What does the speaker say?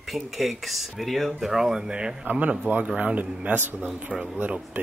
Pink Cakes video. They're all in there. I'm gonna vlog around and mess with them for a little bit.